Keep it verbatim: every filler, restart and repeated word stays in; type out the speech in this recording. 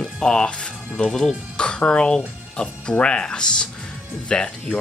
Off the little curl of brass that your